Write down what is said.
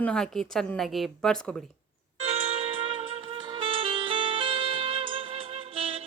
ಹಾಕಿ ಚೆನ್ನಾಗಿ ಬಾಡಿಸ್ಕೊಬಿಡಿ.